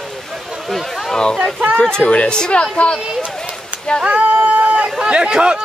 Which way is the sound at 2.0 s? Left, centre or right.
Left.